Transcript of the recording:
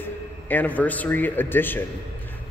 Anniversary Edition.